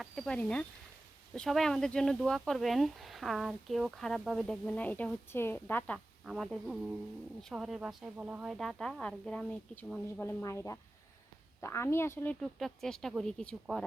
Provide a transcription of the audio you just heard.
কাটতে পারি না। তো সবাই আমাদের জন্য দোয়া করবেন, আর কেউ খারাপভাবে দেখবেন না। এটা হচ্ছে ডাটা, আমাদের শহরের বাসায় বলা হয় ডাটা, আর গ্রামে কিছু মানুষ বলে মাইরা। তো আমি আসলে টুকটাক চেষ্টা করি কিছু করার।